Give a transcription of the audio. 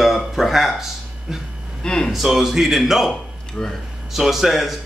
Perhaps. So he didn't know. Right. So it says,